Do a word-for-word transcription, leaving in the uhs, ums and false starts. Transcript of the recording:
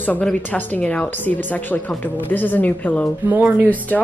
So I'm gonna be testing it out to see if it's actually comfortable. This is a new pillow. More new stuff.